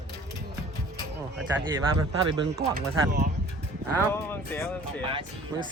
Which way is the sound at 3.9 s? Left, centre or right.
Centre.